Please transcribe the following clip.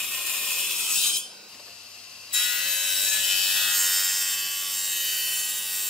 (no speech)